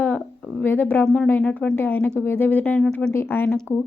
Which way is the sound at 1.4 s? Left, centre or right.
Centre.